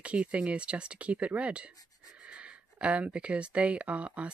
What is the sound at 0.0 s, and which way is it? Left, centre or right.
Speech, right.